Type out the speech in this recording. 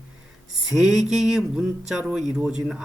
세 개의 문자로 이루어진.